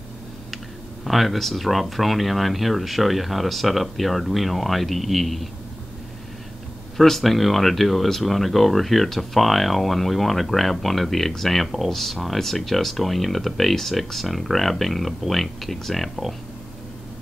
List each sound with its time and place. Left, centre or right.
1.0 s speech: centre
7.0 s speech: centre